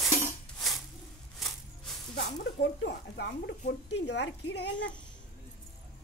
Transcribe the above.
இப்போ அம்முட்டு கொட்டும். இப்போ அம்முட்டு கொட்டி இங்கே வர கீழே எல்லாம்.